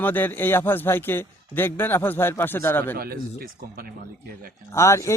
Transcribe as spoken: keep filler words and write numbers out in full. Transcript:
আমাদের এই আফাজ ভাইকে দেখবেন, আফাজ ভাইয়ের পাশে দাঁড়াবেন। কোম্পানির মালিকের। আর এই।